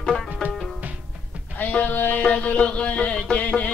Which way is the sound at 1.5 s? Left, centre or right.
Left.